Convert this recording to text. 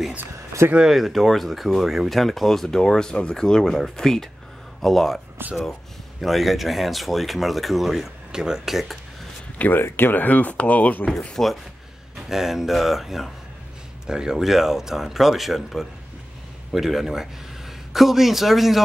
Particularly the doors of the cooler here. We tend to close the doors of the cooler with our feet a lot. So, you know, you got your hands full, you come out of the cooler, you give it a kick, give it a hoof closed with your foot, and you know, there you go. We do that all the time. Probably shouldn't, but we do it anyway. Cool beans. So everything's all